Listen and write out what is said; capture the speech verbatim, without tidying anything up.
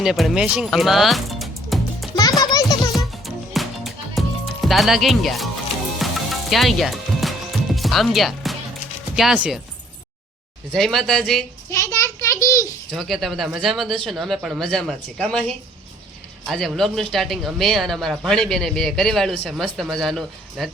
ને પણ મેશિંગ. આમાં મામા બોલ તો મામા. દાદા ક્યાં ગયા? ક્યાં ગયા? આમ ગયા? ક્યાં છે? જય માતાજી. જય દ્વારકાધીશ. જો કે તમે બધા મજામાં જ હશો ને, અમે પણ મજામાં જ છીએ. કામાહી આજે વ્લોગનું સ્ટાર્ટિંગ અમે અને અમારા ભાણી બેને બે કરી વાળું છે મસ્ત મજાનું. ને.